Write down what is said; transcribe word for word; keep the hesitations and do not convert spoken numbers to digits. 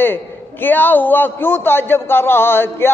क्या हुआ, क्यों ताज्जुब कर रहा है, क्या?